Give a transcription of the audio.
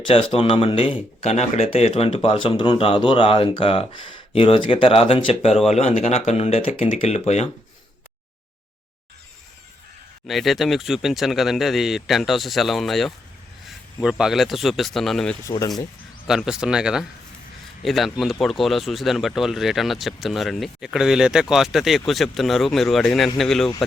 చేస్తూ ఉన్నామండి. కానీ అక్కడైతే ఎటువంటి పాలసముద్రం రాదు, ఇంకా ఈ రోజుకైతే రాదని చెప్పారు వాళ్ళు. అందుకని అక్కడ నుండి అయితే కిందికి వెళ్ళిపోయాం. నైట్ అయితే మీకు చూపించాను కదండి, అది టెంట్ హౌసెస్ ఎలా ఉన్నాయో. ఇప్పుడు పగలైతే చూపిస్తున్నాను మీకు, చూడండి కనిపిస్తున్నాయి కదా. ఇది ఎంతమంది పడుకోవాలో చూసి దాన్ని బట్టి వాళ్ళు రేట్ అన్నది చెప్తున్నారండి. ఇక్కడ వీళ్ళైతే కాస్ట్ అయితే ఎక్కువ చెప్తున్నారు. మీరు అడిగిన వెంటనే వీళ్ళు